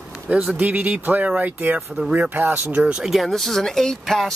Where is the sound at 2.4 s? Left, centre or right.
Right.